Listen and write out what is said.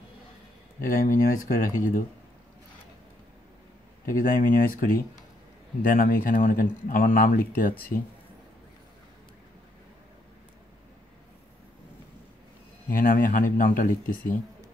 এটাকে আমি মিনিমাইজ করে রাখি, যদি এটাকে যদি আমি মিনিমাইজ করি, দেন আমি এখানে মনে করেন আমার নাম লিখতে যাচ্ছি, এখানে আমি হানিফ নামটা লিখতেছি।